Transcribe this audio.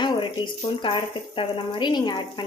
1 teaspoon காரத்துக்கு தகுந்த மாதிரி நீங்கள் ஆட் பண்ணி.